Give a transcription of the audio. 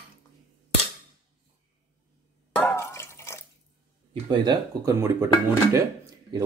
இப்போ இதை குக்கர் மூடி போட்டு மூடிட்டு இதை